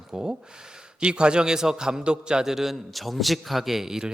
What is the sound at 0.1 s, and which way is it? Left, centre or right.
A man's voice, centre.